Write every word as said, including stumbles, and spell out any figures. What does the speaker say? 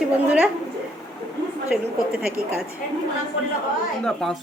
বন্ধুরা, চলুন করতে থাকি কাজ। পাঁচ।